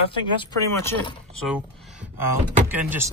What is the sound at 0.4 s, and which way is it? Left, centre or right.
Speech, centre.